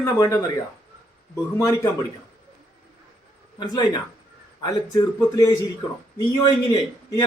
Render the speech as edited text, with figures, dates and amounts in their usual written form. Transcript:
എന്നാ വേണ്ടെന്നറിയാ? ബഹുമാനിക്കാൻ പഠിക്കണം. മനസ്സിലായിനാ? അല്ല, ചെറുപ്പത്തിലേ ശീലിക്കണം. നീയോ ഇങ്ങനെയായി ഇനി.